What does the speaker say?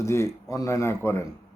যদি অন্যায় না করেন।